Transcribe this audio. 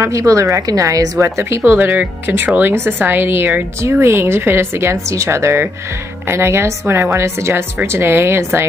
Want people to recognize what the people that are controlling society are doing to pit us against each other. And I guess what I want to suggest for today is